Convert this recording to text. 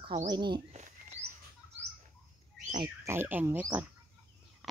เขาไอ้นี่ ใส่แอ่งไว้ก่อน